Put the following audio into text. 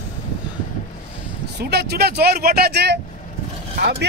சுட சுட சோறு போட்டாச்சு. அப்படியே.